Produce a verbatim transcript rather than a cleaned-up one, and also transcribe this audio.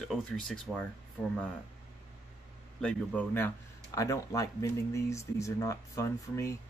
oh three six wire for my labial bow. Now, I don't like bending these. These are not fun for me.